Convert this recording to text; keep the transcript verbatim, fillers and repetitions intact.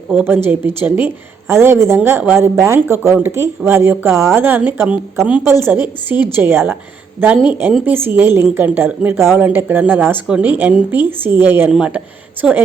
Open చేయించండి. అదేవిధంగా వారి బ్యాంక్ అకౌంట్కి వారి యొక్క ఆధార్ని కం కంపల్సరీ సీడ్ చేయాలి. దాన్ని ఎన్పిసిఐ లింక్ అంటారు. మీరు కావాలంటే ఎక్కడన్నా రాసుకోండి, ఎన్పిసిఐ అనమాట. సో.